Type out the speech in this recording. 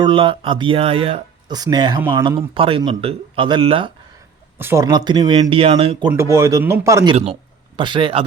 ഉള്ള അതിയായ സ്നേഹമാണെന്നും പറയുന്നുണ്ട്. അതല്ല, സ്വർണത്തിന് വേണ്ടിയാണ് കൊണ്ടുപോയതെന്നും പറഞ്ഞിരുന്നു. പക്ഷേ.